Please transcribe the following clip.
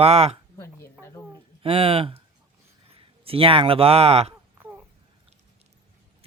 บ่ เพิ่นเห็นอารมณ์ดี เออ สิย่างแล้วบ่?